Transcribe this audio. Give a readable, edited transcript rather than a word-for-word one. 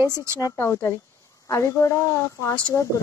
ఇచ్చినట్టు అవుతుంది. అవి కూడా ఫాస్ట్గా గ్రో.